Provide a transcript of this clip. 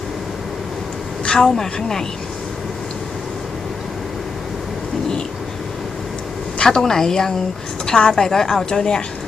เข้ามาข้างใน นี่ ถ้าตรงไหนยังพลาดไปก็เอาเจ้าเนี่ย